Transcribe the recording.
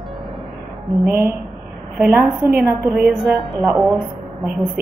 Nune'e, fallansu nia natureza la'ós mai husi